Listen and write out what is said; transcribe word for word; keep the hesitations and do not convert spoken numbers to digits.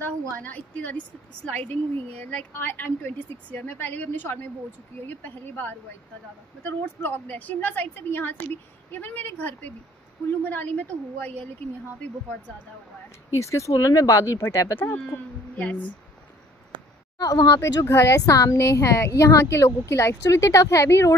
हुआ ना, इतनी ज़्यादा स्लाइडिंग हुई है। Like I am twenty six year, मैं पहले भी अपने शॉर्ट में बोल चुकी हूँ, ये पहली बार हुआ इतना ज़्यादा। मतलब रोड्स ब्लॉक्ड है शिमला साइड से भी, यहाँ से भी, इवन मेरे घर पे भी। कुल्लू मनाली में तो हुआ ही है, लेकिन यहाँ भी बहुत ज़्यादा हुआ है। इसके सोलन में बादल फटा है, पता है आपको? यस। वहाँ पे जो घर है सामने है, यहाँ के लोगों की लाइफ चलो इतनी टफ है भी, रोड।